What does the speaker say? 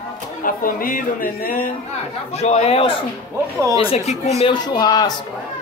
A família, o Neném, Joelson. Esse aqui comeu churrasco.